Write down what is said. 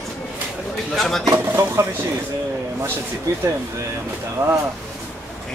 לא שמעתי. מקום חמישי, זה מה שציפיתם, זה המטרה.